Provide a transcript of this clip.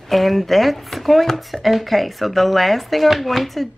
And that's going to, okay, so the last thing I'm going to